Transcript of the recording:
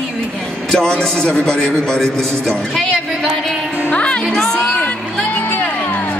You again. Don, this is everybody. Everybody, this is Don. Hey, everybody. Hi, good to see you. You're looking good.